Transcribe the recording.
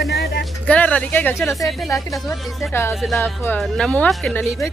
Gara irra dhiqee galchana seete, laakiin asuma dhiisee ka silaaf namumaaf kennanii.